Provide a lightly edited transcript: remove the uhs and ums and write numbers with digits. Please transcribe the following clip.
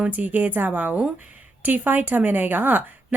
ကြည်ခဲ့ကြပါဘူး။ T5 Terminal က